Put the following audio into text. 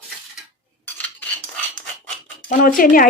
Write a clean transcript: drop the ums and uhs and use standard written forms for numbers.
మనం వచ్చి ఎన్ని?